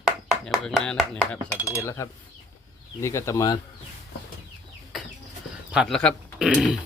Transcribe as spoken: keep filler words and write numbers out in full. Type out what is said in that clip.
ยำกลางนานะเนี่ยครับสับละเอียดแล้วครับ นี่ก็จะมา ผัดแล้วครับ